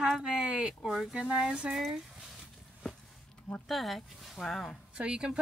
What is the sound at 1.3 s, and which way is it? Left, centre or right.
Speech, centre.